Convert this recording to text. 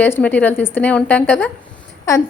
Waste material తీస్తూనే ఉంటాం కదా.